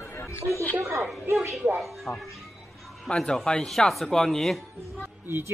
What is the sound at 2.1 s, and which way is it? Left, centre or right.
Speech, centre.